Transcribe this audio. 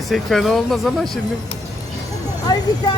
Yesek fena olmaz ama şimdi Ay bir tane.